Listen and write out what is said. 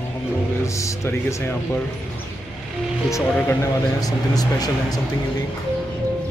हम लोग इस तरीके से यहाँ पर कुछ ऑर्डर करने वाले हैं, something special and something unique.